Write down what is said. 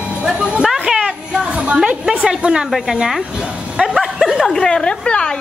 Bakit? May cellphone number ka niya? Eh, paano nagre-reply?